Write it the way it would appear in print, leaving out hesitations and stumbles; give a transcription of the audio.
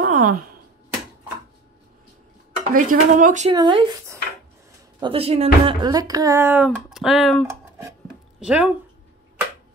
Oh. Weet je waar mama ook zin in heeft? Dat is in een lekkere... Zo.